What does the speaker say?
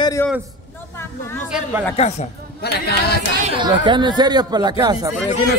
Serios. Para la casa. Para la casa. Los que anden serios para la casa. Porque aquí no.